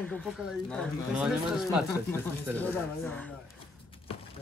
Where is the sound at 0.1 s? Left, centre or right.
Centre.